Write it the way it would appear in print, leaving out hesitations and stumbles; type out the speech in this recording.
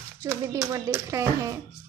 जो भी व्यूअर देख रहे हैं।